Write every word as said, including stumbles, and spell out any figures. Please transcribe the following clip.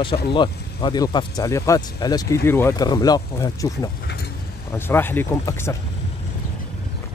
ما شاء الله غادي نلقى في التعليقات علاش كيديروا هاد الرملة وهاد التوفنه، غنشرح لكم أكثر.